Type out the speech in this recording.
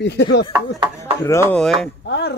Rojo, Ah,